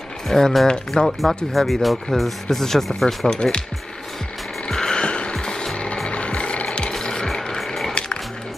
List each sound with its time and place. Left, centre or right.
0.3 s speech: centre
4.6 s vehicle: centre
5.3 s music: centre
6.0 s music: left
7.5 s a sound: centre